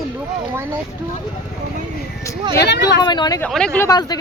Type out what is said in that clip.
লোক কমায় না একটু? একটু কমায়নি, অনেকগুলো বাস দেখে।